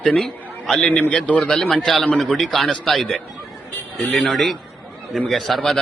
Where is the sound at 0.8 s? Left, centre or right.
Left.